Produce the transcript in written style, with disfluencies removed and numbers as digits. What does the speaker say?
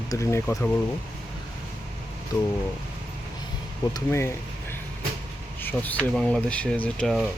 নিয়ে কথা বলবো। তো প্রথমে সবচেয়ে বাংলাদেশে যেটা